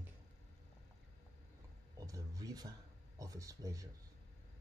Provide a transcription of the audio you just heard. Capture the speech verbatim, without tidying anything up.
Of the river of his pleasures.